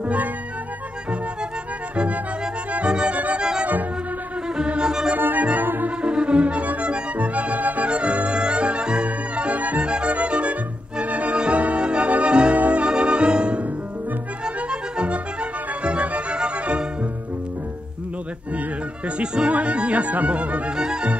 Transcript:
No despiertes si sueñas amores.